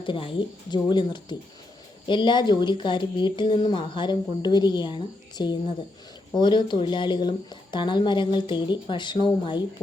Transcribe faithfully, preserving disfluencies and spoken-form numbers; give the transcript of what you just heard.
ത്തിനായി ജോലി നിർത്തി. എല്ലാ ജോലിക്കാരും വീട്ടിൽ നിന്നും ആഹാരം കൊണ്ടുവരികയാണ് ചെയ്യുന്നത്. ഓരോ തൊഴിലാളികളും തണൽമരങ്ങൾ തേടി ഭക്ഷണവുമായി.